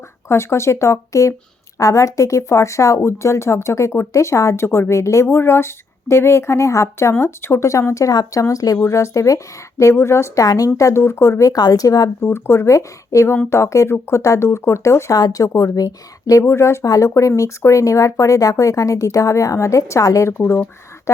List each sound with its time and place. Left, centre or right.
0.3 s speech: left
10.4 s speech: left
10.8 s speech: left
12.2 s speech: left
15.2 s speech: left
16.4 s speech: left